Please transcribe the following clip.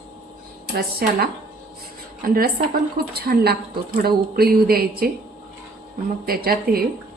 रश्श्याला. आणि रस्सा पण खूप छान लागतो. थोडं उकळी येऊ द्यायचे, मग त्याच्यात हे.